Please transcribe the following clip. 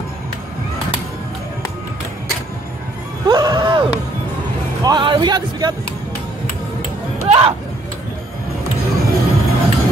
Woo! All right, we got this, we got this. Ah!